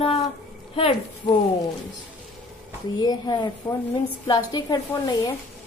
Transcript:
Headphones. तो ये है headphone, means plastic headphone नहीं है।